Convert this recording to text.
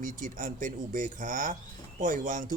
มีจิตอันเป็นอุเบกขา ปล่อยวางทุก